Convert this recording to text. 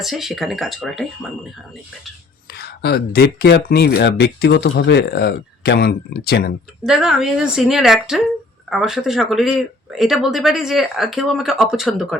আছে, সেখানে কাজ করাটাই আমার মনে হয় অনেক বেটার। দেবকে আপনি ব্যক্তিগতভাবে কেমন চেনেন? দেখো, আমি একজন সিনিয়র অ্যাক্টর, আমার সাথে সকলেরই এটা বলতে পারি যে কেউ আমাকে অপছন্দ করে।